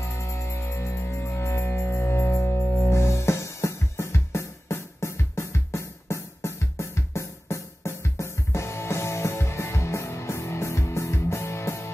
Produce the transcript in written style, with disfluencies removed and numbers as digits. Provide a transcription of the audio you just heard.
(no speech)